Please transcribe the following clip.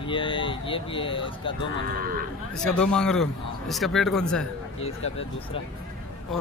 ये भी है, इसका दो मांग रहा हूँ। इसका दो मांग रहे हो? हाँ। इसका पेट कौन सा है? ये इसका पेट दूसरा। और।